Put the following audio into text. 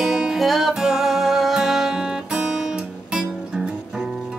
In heaven.